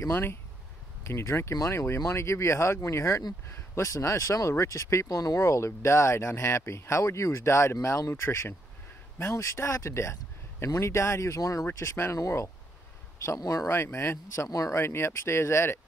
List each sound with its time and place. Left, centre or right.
0.1 s speech: left
5.0 s speech: left
5.4 s speech: left
11.6 s speech: left
13.7 s speech: left
14.5 s speech: left
14.8 s speech: left